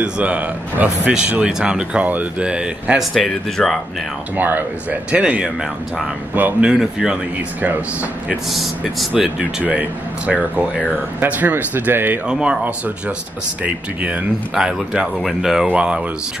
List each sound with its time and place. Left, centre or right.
0.0 s speech: centre
3.0 s speech: centre
4.4 s speech: right
6.7 s speech: centre
7.6 s speech: centre
12.3 s speech: centre
13.7 s speech: centre